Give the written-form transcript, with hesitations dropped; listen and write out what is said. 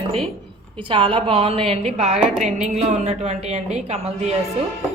అండి. ఇవి చాలా బాగున్నాయండి, బాగా ట్రెండింగ్లో ఉన్నటువంటి అండి కమల్ దియాస్.